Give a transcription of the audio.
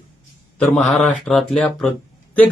तर महाराष्ट्रातल्या प्रत्येक.